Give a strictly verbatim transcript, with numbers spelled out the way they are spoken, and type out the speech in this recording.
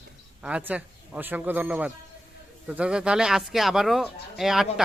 আচ্ছা, অসংখ্য ধন্যবাদ। তো চাচা, তাহলে আজকে আবারও এই আটটা।